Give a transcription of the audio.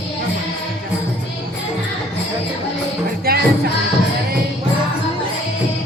त्या.